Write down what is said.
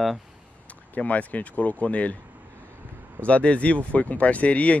O que mais que a gente colocou nele? Os adesivos foi com parceria.